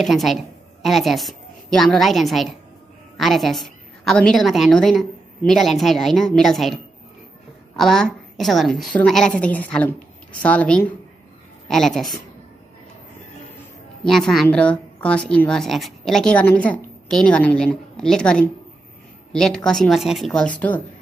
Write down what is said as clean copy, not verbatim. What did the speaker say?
Left hand side LHS, यो हाम्रो right hand side RHS. अब मिडलमा त ह्यान्ड हुँदैन, middle hand side होइन, मिडल साइड। अब यसो गरौँ, सुरुमा एलएचएसदेखि थालौँ। सल्भिङ एलएचएस, यहाँ छ हाम्रो कस इन्भर्स एक्स। यसलाई के गर्न मिल्छ? केही नै गर्न मिल्दैन। लेट गरिदिउँ। Let cos inverse x equals to।